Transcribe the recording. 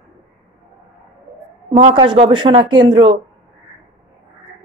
মহাকাশ গবেষণা কেন্দ্র।